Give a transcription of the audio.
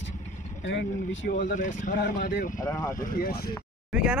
And wish you all the best. Har Har Mahadev. Har Har Mahadev. Yes. अभी क्या है ना।